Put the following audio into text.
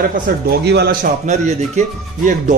हमारे पास है डॉगी वाला शार्पनर, ये देखिए ये एक।